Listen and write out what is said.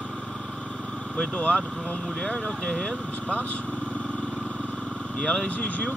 Foi doado por uma mulher, né, o terreno, o espaço. E ela exigiu.